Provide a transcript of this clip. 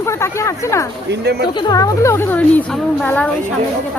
করে তাকিয়ে হাঁটছে না, তোকে ধরার বদলে ওকে ধরে নিয়েছি। আমি মেলার ওই সামনের দিকে।